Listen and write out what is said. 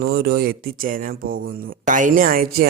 100 രൂപ എത്തിച്ചേരാൻ പോകുന്നു. കഴിഞ്ഞ ആഴ്ച.